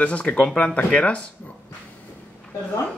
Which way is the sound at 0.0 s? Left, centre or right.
Left.